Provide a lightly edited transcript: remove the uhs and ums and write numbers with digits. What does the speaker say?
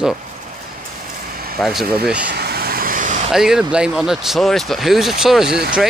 Look, bags of rubbish. Are you going to blame it on the tourist? But who's a tourist? Is it the